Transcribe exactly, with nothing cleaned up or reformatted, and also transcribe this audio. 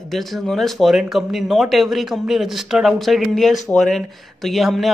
This is known as foreign company. Not every company registered outside India is foreign. तो ये हमने।